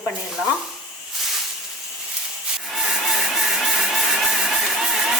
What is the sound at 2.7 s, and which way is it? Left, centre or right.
Vehicle, centre.